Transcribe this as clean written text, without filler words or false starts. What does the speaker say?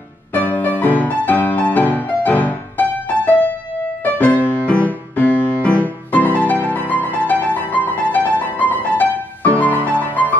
(no speech)